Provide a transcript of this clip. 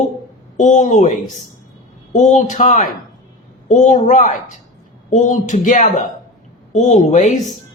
Always, all time, all right, all together, always.